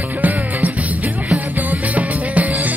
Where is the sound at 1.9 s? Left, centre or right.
Right.